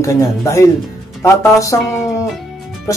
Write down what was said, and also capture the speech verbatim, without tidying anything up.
Ka niyan. Dahil tataas ang